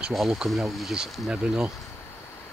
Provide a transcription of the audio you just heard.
That's why I love coming out, you just never know.